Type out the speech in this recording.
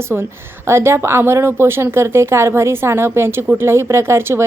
असून अद्याप आमरण उपोषण करते कारभारी सानप यांची कुठल्याही प्रकारची.